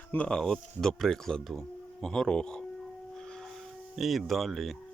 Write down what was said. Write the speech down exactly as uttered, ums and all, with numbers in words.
Да, от до прикладу, горох. І далі.